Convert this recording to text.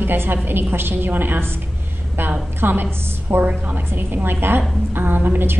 You guys have any questions you want to ask about comics, horror comics, anything like that? I'm going to turn